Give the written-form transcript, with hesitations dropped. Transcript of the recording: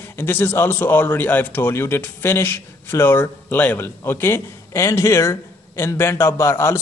And this is also already I've told you that finish floor level. Okay, and here in bent up bar also.